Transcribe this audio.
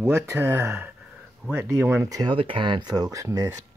What do you want to tell the kind folks, Miss